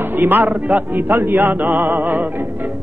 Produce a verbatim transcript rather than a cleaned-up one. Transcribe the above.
Di marca italiana.